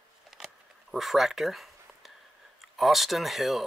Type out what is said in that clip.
Refractor. Austin Hill.